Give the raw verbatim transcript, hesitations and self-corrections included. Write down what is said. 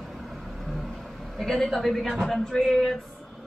Teka dito, bibigyan ko ng treats.